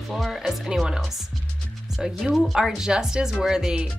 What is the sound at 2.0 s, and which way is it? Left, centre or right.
Speech, centre.